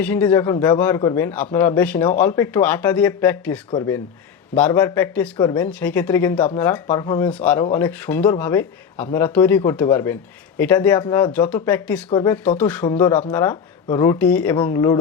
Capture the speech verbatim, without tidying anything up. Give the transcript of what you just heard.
মেশিনটি যখন ব্যবহার করবেন আপনারা বেশি না, অল্প একটু আটা দিয়ে প্র্যাকটিস করবেন, বারবার প্র্যাকটিস করবেন, সেই ক্ষেত্রে কিন্তু আপনারা পারফরমেন্স আরও অনেক সুন্দরভাবে আপনারা তৈরি করতে পারবেন। এটা দিয়ে আপনারা যত প্র্যাকটিস করবেন তত সুন্দর আপনারা রুটি এবং লুডু।